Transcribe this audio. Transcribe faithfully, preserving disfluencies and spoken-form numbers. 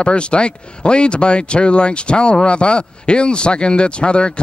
Pepper Steak leads by two lengths. Talratha in second, it's Heather.